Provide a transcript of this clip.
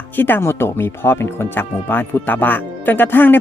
คิตาโมโตะมีพ่อเป็นคนจากหมู่บ้านฟุตาบะ จนกระทั่งได้